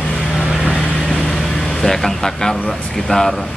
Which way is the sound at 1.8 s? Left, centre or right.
Centre.